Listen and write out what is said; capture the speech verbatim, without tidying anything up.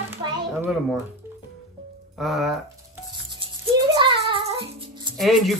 A little more. Uh, and you